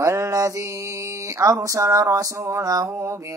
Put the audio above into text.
والذي أرسل رسوله.